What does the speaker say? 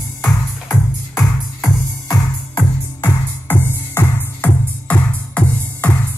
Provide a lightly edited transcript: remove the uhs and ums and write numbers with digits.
(no speech)